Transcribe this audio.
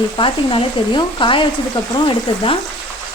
பார்த்தீங்கனாலே தெரியும், காய வச்சதுக்கப்புறம் எடுத்தது தான்.